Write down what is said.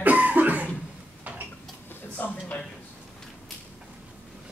It's something like this.